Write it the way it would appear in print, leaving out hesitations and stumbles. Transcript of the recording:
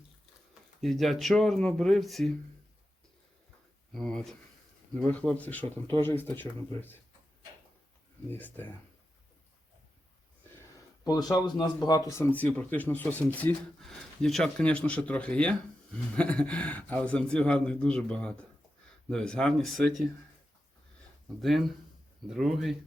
Їдять чорнобривці. От. Ви, хлопці, що там, теж їсте чорнобривці? Їсте. Полишалось у нас багато самців, практично все самці. Дівчат, звісно, ще трохи є. Але самців гарних дуже багато. Дивись, гарні, ситі. Один, другий.